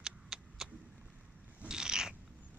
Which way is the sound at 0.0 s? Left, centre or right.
Centre.